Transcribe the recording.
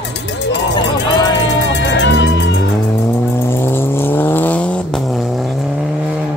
Oh, nice.